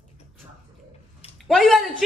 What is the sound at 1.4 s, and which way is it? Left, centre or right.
Speech, centre.